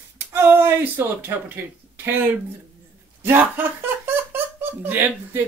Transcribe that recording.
Oh, I stole a Taylor.